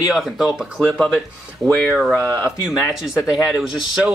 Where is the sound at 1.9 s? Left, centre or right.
Centre.